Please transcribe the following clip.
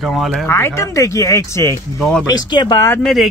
कमाल है, आइटम देखिए एक से एक। बहुत बढ़िया। इसके बाद में।